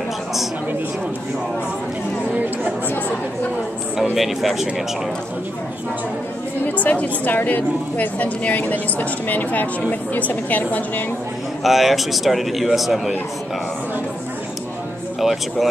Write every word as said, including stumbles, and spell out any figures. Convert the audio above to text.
Engines. And your title specifically is? I'm a manufacturing engineer. You had said you started with engineering and then you switched to manufacturing. You said mechanical engineering? I actually started at U S M with um, electrical.